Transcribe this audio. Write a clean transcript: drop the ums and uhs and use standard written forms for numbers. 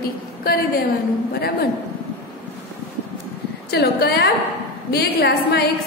Tick કરી દેવાનું, બરાબર? ચલો, કયા બે ગ્લાસમાં એક